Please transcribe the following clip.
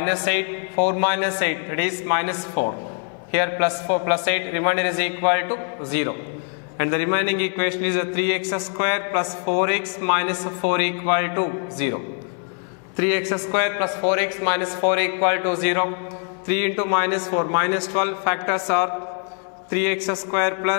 Minus 8, 4 minus 8, that is minus 4. Here plus 4 plus 8, remainder is equal to 0. And the remaining equation is 3x square plus 4x minus 4 equal to 0. 3x square plus 4x minus 4 equal to 0. 3 into minus 4 minus 12, factors are 3x square plus